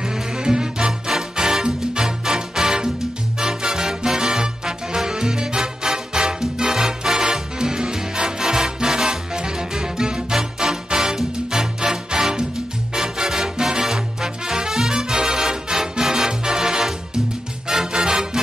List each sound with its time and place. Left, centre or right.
0.0 s music: centre